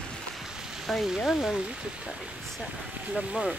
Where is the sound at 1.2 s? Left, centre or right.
Centre.